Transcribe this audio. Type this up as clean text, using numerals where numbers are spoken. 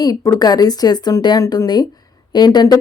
ఇప్పుడు కర్రీస్ చేస్తుంటే అంటుంది ఏంటంటే.